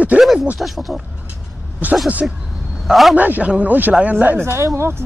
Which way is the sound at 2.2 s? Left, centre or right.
Centre.